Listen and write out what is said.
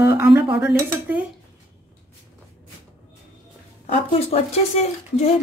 आंवला पाउडर ले सकते हैं। आपको इसको अच्छे से जो है।